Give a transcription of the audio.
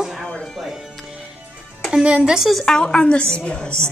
And then this is out on the